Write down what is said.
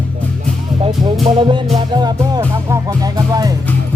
ไปถึงบริเวณวัดแล้วครับเด้อทำความเข้าใจกันไว้